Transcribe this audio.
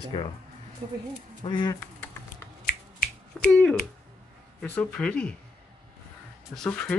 Girl. Over here. Over here. Look at you. You're so pretty. You're so pretty.